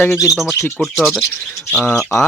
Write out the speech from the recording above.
কিন্তু আমার ঠিক করতে হবে। আর